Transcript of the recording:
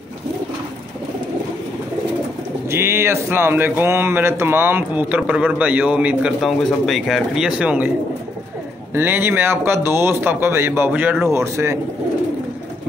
जी अस्सलाम वालेकुम मेरे तमाम कबूतर परवर भाइयों, उम्मीद करता हूँ कि सब भाई खैर खैरियत से होंगे। लें जी, मैं आपका दोस्त आपका भाई बाबू जट लाहौर से।